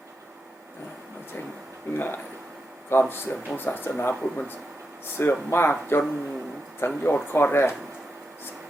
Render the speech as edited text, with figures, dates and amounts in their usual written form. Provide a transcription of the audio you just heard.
ไม่ใช่ง่าย ความเสื่อมของศาสนาพุทธมันเสื่อมมากจน สังโยชน์ข้อแรก